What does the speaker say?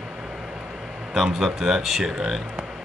Thumbs up to that shit, right?